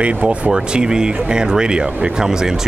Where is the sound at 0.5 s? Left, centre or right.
Centre.